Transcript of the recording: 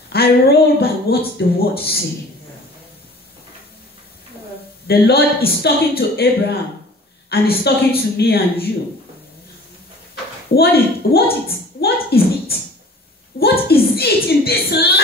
I roll by what the word say. The Lord is talking to Abraham and he's talking to me and you. What is it? What is it in this life?